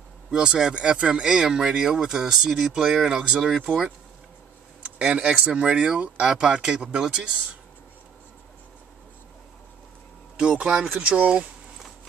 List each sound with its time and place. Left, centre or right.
0.3 s speech: centre
10.4 s speech: centre